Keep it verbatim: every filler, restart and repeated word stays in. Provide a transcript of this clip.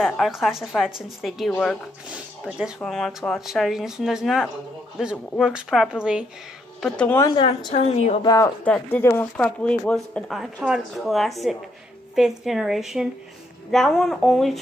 That are classified since they do work, but this one works while it's charging. This one does not, this works properly, but the one that I'm telling you about that didn't work properly was an iPod Classic fifth generation. That one only